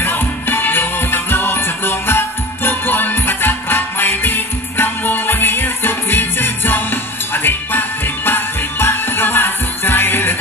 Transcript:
อยู่กับโลกจะลวงรักทุกคนประจักษ์รักไม่มีรำวงวันนี้สุขีชื่นชมเด็กปะเด็กปะเด็กปะเราว่าสุขใจเหลือ